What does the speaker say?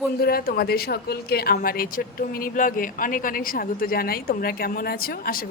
বন্ধুরা, তোমাদের সকলকে আমার এই ছোট্ট মিনি ব্লগে অনেক অনেক স্বাগত জানাই। তোমরা কেমন আছো? আশা